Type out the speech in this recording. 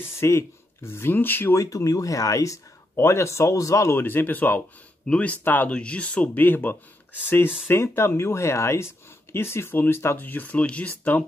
R$ 28 mil. Olha só os valores, hein, pessoal? No estado de soberba, 60 mil reais. E se for no estado de flogiston,